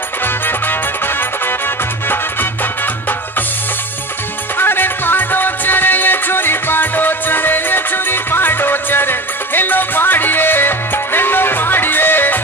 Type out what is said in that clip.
अरे पाडो चरे ये छोरी पाडो चरे ये छोरी पाडो चरे, हेलो पाड़िए हेलो पाड़िए।